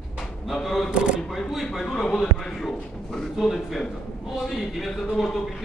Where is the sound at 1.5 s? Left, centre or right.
Centre.